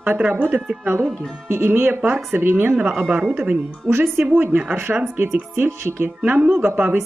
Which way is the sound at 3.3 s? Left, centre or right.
Right.